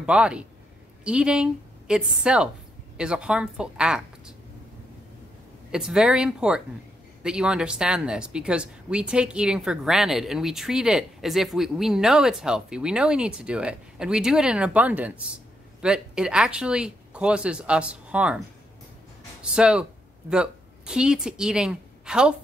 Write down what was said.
Body. Eating itself is a harmful act. It's very important that you understand this because we take eating for granted and we treat it as if we know it's healthy, we know we need to do it, and we do it in abundance, but it actually causes us harm. So the key to eating healthy